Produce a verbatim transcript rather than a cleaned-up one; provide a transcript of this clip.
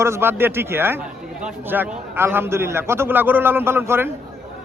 খরচ বাদ দিয়ে ঠিকই। হ্যাঁ, যাক আলহামদুলিল্লাহ। কতগুলা গরু লালন পালন করেন?